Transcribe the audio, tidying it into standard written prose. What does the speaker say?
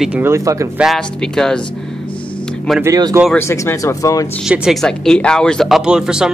Speaking really fucking fast because when videos go over 6 minutes on my phone, shit takes like 8 hours to upload for some